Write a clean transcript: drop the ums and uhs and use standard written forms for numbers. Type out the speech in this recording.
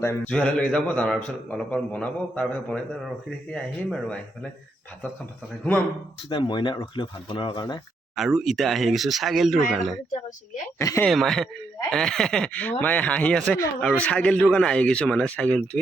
Time জুহালে লৈ যাব, যোৱাৰ পিছত অলপমান বনাব, তাৰপিছত বনাই পেলাই ৰখি ৰখি আহিম আৰু আহি পেলাই ভাত চাত খাম, ভাত চাত খাই ঘুমাম। মইনাক ৰখিলোঁ ভাত বনাবৰ কাৰণে আৰু এতিয়া আহি গৈছোঁ ছাগেলটোৰ কাৰণে। মায়ে হাঁহি আছে আৰু ছাগেলটোৰ কাৰণে আহি গৈছোঁ, মানে ছাগেলটোৱে।